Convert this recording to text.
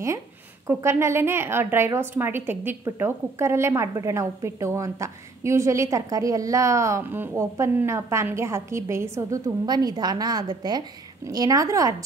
ಕುಕ್ಕರ್ನಲ್ಲೇ dry roast ಮಾಡಿ ತೆಗೆದಿಟ್ಬಿಟ್ಟು ಕುಕ್ಕರಲ್ಲೇ ಮಾಡಿಬಿಡೋಣ ಉಪ್ಪಿಟ್ಟು ಅಂತ. ಯೂಶ್ವಲಿ ತರಕಾರಿ ಎಲ್ಲ ಓಪನ್ ಪ್ಯಾನ್ಗೆ ಹಾಕಿ ಬೇಯಿಸೋದು ತುಂಬ ನಿಧಾನ ಆಗುತ್ತೆ. ಏನಾದರೂ.